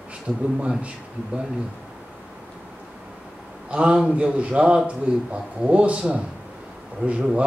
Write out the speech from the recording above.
Чтобы мальчик не болел. Ангел жатвы и покоса проживает.